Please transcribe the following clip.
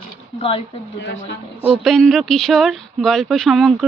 গল্পের দুটো বই পেয়েছি। উপেন্দ্র কিশোর গল্প সমগ্র।